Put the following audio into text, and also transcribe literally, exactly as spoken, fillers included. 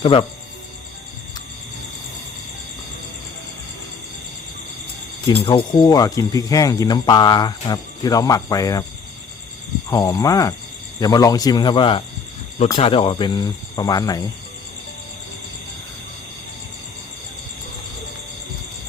ก็แบบ กินข้าวคั่วกินพริกแห้งกินน้ำปลานะครับ ที่เราหมักไปนะครับ หอมมาก เดี๋ยวมาลองชิมครับว่า รสชาติจะออกมาเป็นประมาณไหน